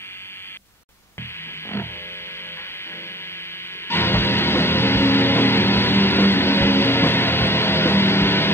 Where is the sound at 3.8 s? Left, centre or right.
Left.